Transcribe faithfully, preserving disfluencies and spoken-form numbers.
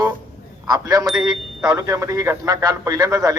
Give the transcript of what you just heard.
आपल्यामध्ये ही तालुक्यामध्ये ही घटना काल पहिल्यांदा झाली.